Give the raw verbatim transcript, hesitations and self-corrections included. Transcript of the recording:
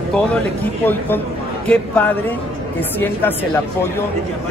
Todo el equipo y todo. Qué padre que sientas el apoyo.